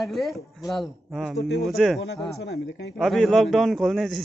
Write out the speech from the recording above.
बुला लूँ। हाँ, मुझे अभी लॉकडाउन खोलने।